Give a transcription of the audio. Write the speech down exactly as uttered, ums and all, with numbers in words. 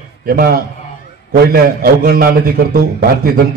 એમાં કોઈને અવગણના નથી કરતું. ભારતીય જનતા.